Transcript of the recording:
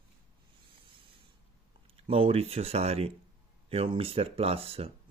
Maurizio Sarri è un Mr. Plus.